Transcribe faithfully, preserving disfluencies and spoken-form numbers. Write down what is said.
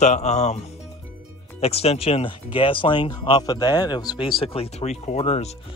The um, extension gas line off of that, it was basically three quarters.